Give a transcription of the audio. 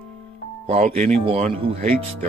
while anyone who hates their